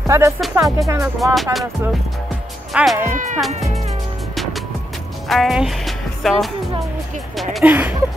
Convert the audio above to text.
So just the park, you can just walk and just look. Alright, thanks. Alright, so. This is what I'm looking for.